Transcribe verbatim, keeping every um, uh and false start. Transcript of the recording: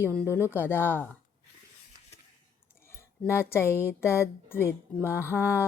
యుండును కదా. న చైతద్విద్మః.